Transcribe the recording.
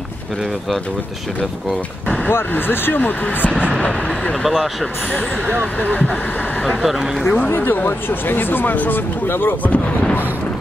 Перевязали, вытащили осколок. Парни, зачем вот вы все сюда приехали? Это была ошибка, о которой мы не Ты увидел вообще, что Я не думаю, что вы... Добро пожаловать.